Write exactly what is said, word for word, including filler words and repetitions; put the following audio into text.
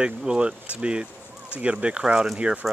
Will it to be to get a big crowd in here for?